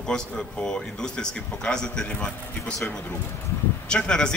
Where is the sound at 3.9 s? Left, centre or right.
Centre.